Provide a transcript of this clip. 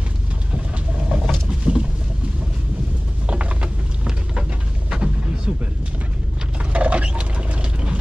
I super.